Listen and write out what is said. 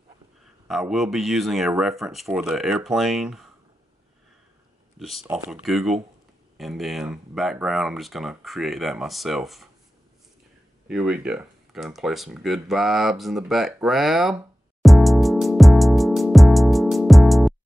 I will be using a reference for the airplane, just off of Google, and then background, I'm just going to create that myself. Here we go. Going to play some good vibes in the background.